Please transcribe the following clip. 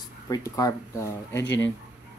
Break the engine in.